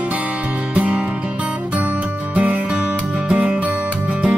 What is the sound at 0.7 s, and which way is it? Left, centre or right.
Music, right.